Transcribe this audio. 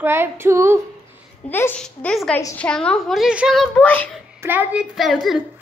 Subscribe to this guy's channel. What is your channel, boy?